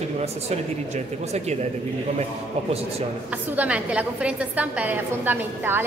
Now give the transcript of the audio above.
Di un assessore dirigente, cosa chiedete quindi come opposizione? Assolutamente, la conferenza stampa era fondamentale.